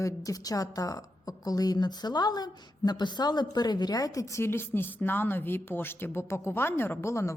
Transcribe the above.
Дівчата, коли надсилали, написали: "Перевіряйте цілісність на Новій пошті", бо пакування робила.